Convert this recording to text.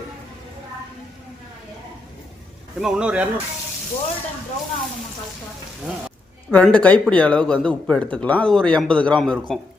இன்னொரு 200. Golden brown ஆகணுமா கலசம். 2 கைப்பிடி அளவுக்கு வந்து உப்பு எடுத்துக்கலாம். அது ஒரு 80 கிராம் இருக்கும்.